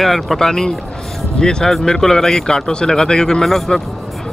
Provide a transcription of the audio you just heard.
यार पता नहीं, ये शायद मेरे को लग रहा है कि कांटों से लगा था, क्योंकि मैंने उसमें।